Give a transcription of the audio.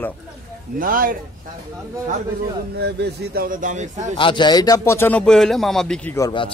না, বেশি, তাহলে দাম একটু বেশি। আচ্ছা, এটা 95 হলে মামা বিক্রি করবে। আচ্ছা।